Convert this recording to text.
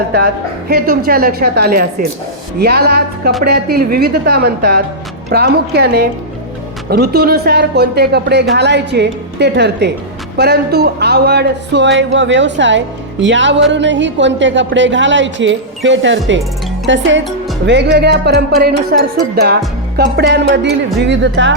घालतात हे तुमच्या लक्षात आले असेल. यालाच कपड्यातील विविधता म्हणतात. प्रामुख्याने ऋतूनुसार कोणते कपडे घालायचे ते ठरते, परंतु आवड, सोय व व्यवसाय यावरूनही कोणते कपडे घालायचे हे ठरते. तसेच वेगवेगळ्या परंपरेनुसार सुद्धा कपड्यांमधील विविधता.